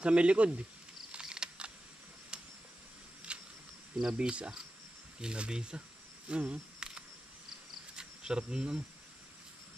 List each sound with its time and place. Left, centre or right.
0.0 s speech: right
1.2 s camera: centre
2.3 s a sound: right
4.1 s speech: right
7.9 s cricket: centre